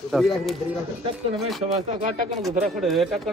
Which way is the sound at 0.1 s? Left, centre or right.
Centre.